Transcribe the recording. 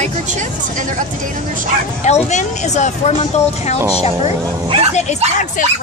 Microchipped, and they're up to date on their shot. Elvin is a 4-month-old hound shepherd. His tag says